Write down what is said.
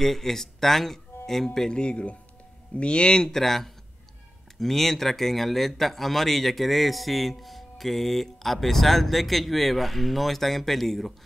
Que están en peligro. Mientras que en alerta amarilla quiere decir que a pesar de que llueva, no están en peligro.